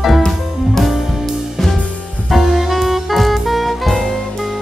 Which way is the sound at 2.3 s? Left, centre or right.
Centre.